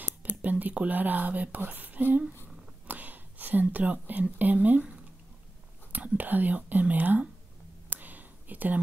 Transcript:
Perpendicular a AB por C, centro en M, radio MA, y tenemos